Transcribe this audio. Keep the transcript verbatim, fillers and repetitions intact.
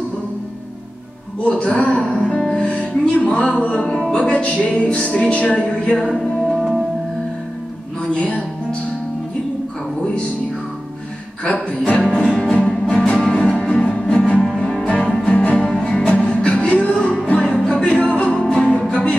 О да, немало богачей встречаю я, но нет ни у кого из них копья. Копье мое, копье мое, копье.